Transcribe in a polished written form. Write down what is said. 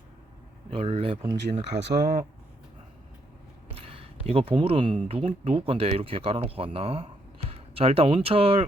연례 본진 가서 이거 보물은 누구 건데 이렇게 깔아놓고 갔나? 자, 일단 온철.